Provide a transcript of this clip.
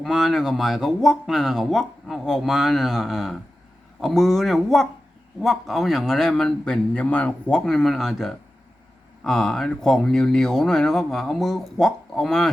มาเนี่ยก็หมายก็วักนั่นนะครับ วักเอาออกมานะครับ เอามือเนี่ยวัก วักเอาอย่างไร มันเป๋นจะมาควักนี่มันอาจจะของเหนียวๆ หน่อยนะครับ เอามือควักออกมา